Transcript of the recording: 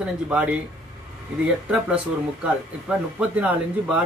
Inch பாடி, இது 8.5 plus ஒரு முக்கால். இப்போ 34 இன்ச்சு பாடி.